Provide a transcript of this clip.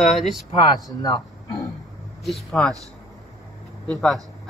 This part now. This part. This part.